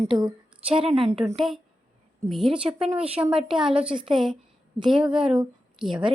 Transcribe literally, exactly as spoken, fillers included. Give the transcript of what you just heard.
అంటూ చరణ్ అంటుంటే, మీరు చెప్పిన విషయం బట్టి ఆలోచిస్తే దేవ్ గారు ఎవరి.